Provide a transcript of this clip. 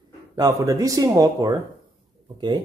Now for the DC motor, okay,